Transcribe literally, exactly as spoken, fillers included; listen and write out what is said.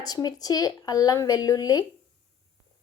పచ్చిమిర్చి, అల్లం, వెల్లుల్లి.